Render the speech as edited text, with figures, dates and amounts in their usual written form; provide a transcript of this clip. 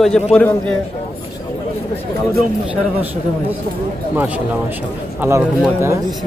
ওই যে 550 কামাইছি। মাশাআল্লাহ মাশাআল্লাহ, আল্লাহর রহমত। হ্যাঁ।